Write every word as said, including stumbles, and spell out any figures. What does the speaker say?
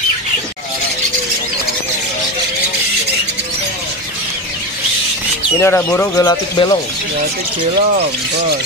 Ini ada burung gelatik belong. Gelatik belong, bos.